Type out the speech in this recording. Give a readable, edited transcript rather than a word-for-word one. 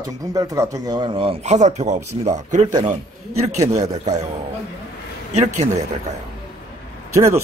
정품 벨트 같은 경우에는 화살표가 없습니다. 그럴 때는 이렇게 넣어야 될까요? 이렇게 넣어야 될까요? 전에도.